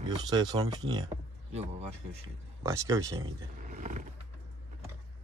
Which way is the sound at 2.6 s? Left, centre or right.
Centre.